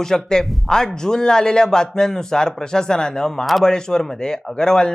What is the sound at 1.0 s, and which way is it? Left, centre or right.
Speech, centre.